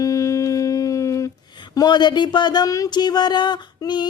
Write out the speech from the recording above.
మొదటి పదం చివర నీ.